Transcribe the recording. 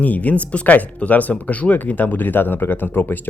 Ні, він спускається. Тобто зараз я вам покажу, як він там буде літати, наприклад, над пропастю.